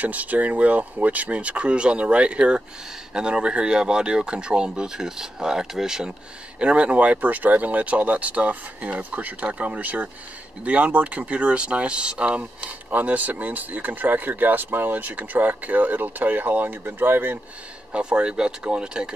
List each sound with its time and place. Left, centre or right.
0.0 s speech: right; by 6.1 s centre
6.6 s speech: right
12.4 s speech: right
17.9 s speech: centre